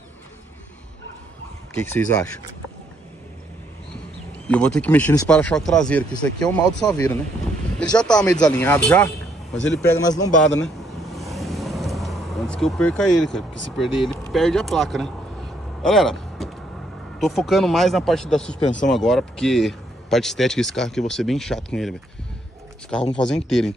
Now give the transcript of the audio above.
O que que vocês acham? E eu vou ter que mexer nesse para-choque traseiro, que isso aqui é o mal do saveiro, né? Ele já tá meio desalinhado já, mas ele pega nas lombadas, né? Antes que eu perca ele, cara, porque se perder ele, perde a placa, né? Galera, tô focando mais na parte da suspensão agora, porque parte estética desse carro aqui eu vou ser bem chato com ele, velho. Esse carro vamos fazer inteiro, hein?